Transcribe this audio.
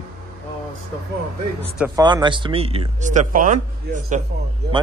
Stefan Vega. Stefan, nice to meet you. Yeah. Stefan? Yeah, Stefan. Yeah. My